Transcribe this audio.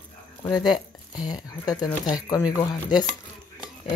これで、ホタテの炊き込みご飯です。